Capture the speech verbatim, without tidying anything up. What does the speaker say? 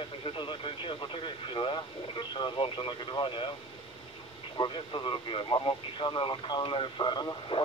Jak się to zakręciłem, poczekaj chwilę. Jeszcze raz włączę nagrywanie. Bo wiesz, co zrobiłem? Mam opisane lokalne F M.